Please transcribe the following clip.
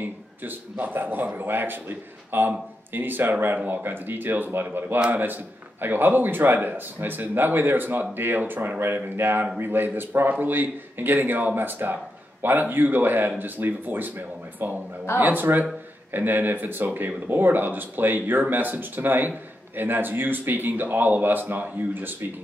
Just not that long ago, actually. And he started rattling all kinds of details, blah, blah, blah, blah. And I said, I go, how about we try this? And I said, and that way there it's not Dale trying to write everything down and relay this properly and getting it all messed up. Why don't you go ahead and just leave a voicemail on my phone? I won't answer it. And then if it's okay with the board, I'll just play your message tonight. And that's you speaking to all of us, not you just speaking.